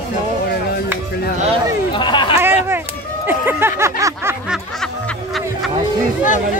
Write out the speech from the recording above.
Por el año que le Ay, ay, ay. Así.